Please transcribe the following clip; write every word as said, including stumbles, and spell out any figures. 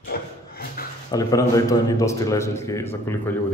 Ali premda i to ni dosti ležaljki za koliko ljudi.